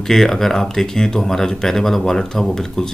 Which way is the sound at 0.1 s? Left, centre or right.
Centre.